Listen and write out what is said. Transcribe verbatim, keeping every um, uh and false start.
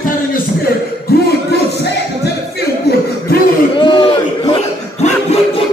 That in your spirit. Good, good. Say it until it feels good. Good, good, good, good, good, good.